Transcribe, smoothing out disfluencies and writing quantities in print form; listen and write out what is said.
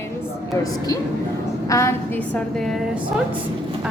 Your skin, and these are the salts.